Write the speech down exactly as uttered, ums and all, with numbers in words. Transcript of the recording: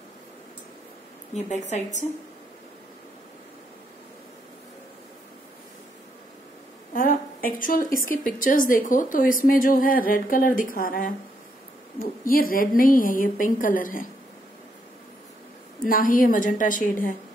ये back side से। और एक्चुअल इसकी पिक्चर्स देखो तो इसमें जो है रेड कलर दिखा रहा है, वो ये रेड नहीं है, ये पिंक कलर है, ना ही ये मजेंटा शेड है।